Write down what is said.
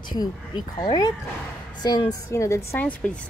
To recolor it, since, you know, the design's pretty